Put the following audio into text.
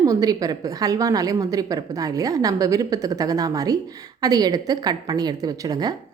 முந்திரி பருப்பு, ஹல்வானாலே முந்திரி பருப்பு தான் இல்லையா, நம்ம விருப்பத்துக்கு தகுந்த மாதிரி அதை எடுத்து கட் பண்ணி எடுத்து வச்சுடுங்க.